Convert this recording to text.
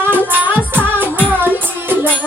লালাসা হইল।